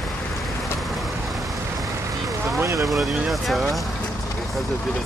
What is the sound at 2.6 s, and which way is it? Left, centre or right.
Speech, right.